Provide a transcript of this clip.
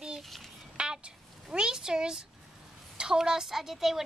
At Reasor's told us that they would